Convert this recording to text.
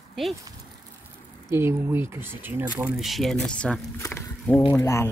Eh? Et oui que c'est une bonne chienne, ça. Oh là.